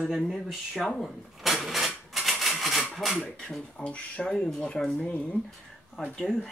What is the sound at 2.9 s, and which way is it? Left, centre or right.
Speech, centre.